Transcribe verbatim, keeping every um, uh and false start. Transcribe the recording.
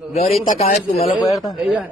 Ve ahorita acaba de tumbar la puerta.